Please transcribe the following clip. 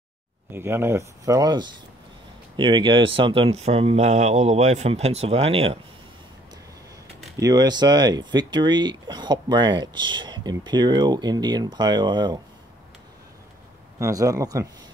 Here you go now, fellas. Here we go, something from all the way from Pennsylvania. USA, Victory Hop Ranch, Imperial Indian Pale Ale. How's that looking?